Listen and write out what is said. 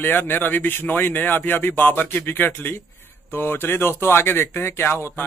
Player ने, रवि बिश्नोई ने अभी अभी बाबर की विकेट ली। तो चलिए दोस्तों आगे देखते हैं क्या होता है।